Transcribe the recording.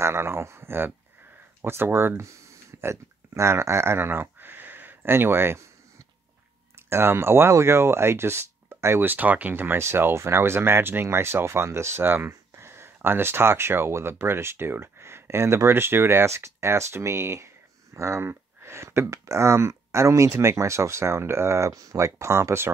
I don't know, what's the word? I don't know. Anyway, a while ago, I was talking to myself, and I was imagining myself on this talk show with a British dude. And the British dude asked me, I don't mean to make myself sound, like pompous or